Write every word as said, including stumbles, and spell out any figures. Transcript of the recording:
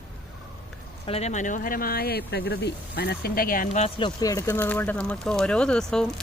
വളരെ മനോഹരമായ ഈ പ്രകൃതി മനസ്സിന്റെ ക്യാൻവാസിൽ ഒപ്പിയെടുക്കുന്നത് കൊണ്ട് നമുക്ക് ഓരോ ദിവസവും.